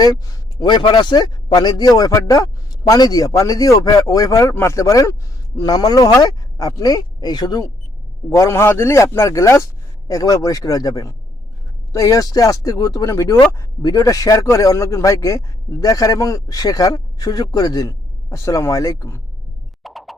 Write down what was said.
Wafer আছে, পানি দিয়ে ওয়েফারটা পানি দিয়ে ওয়েফার মারতে পারেন, না মারলেও হয়। আপনি এই শুধু গরম হাওয়া দিলেই আপনার গ্লাস একেবারে পরিষ্কার হয়ে যাবে। তো এই হচ্ছে আজকে গুরুত্বপূর্ণ ভিডিও। ভিডিওটা শেয়ার করে অন্য একজন ভাইকে দেখার এবং শেখার সুযোগ করে দিন। আসসালামু আলাইকুম।